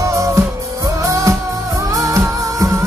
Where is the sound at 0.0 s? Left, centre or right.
Right.